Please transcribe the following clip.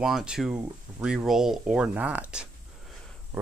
Want to re-roll or not.